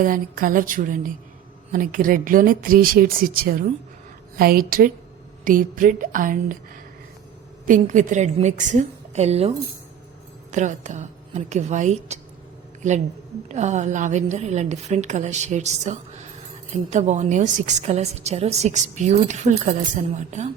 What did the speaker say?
దాని కలర్ చూడండి, మనకి రెడ్లోనే 3 షేడ్స్ ఇచ్చారు. Light red, deep red and pink with red mix, yellow, తర్వాత మనకి వైట్, ఇలా లావెండర్, ఇలా డిఫరెంట్ కలర్ షేడ్స్తో ఎంత బాగున్నాయో. 6 కలర్స్ ఇచ్చారు, 6 బ్యూటిఫుల్ కలర్స్ అనమాట.